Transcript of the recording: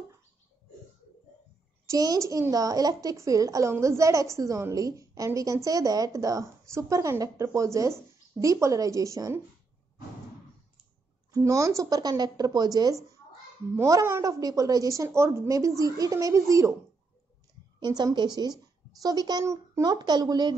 change in the electric field along the z-axis only, and we can say that the superconductor possesses depolarization, non-superconductor possesses more amount of depolarization, or maybe it may be zero in some cases. So we can not calculate.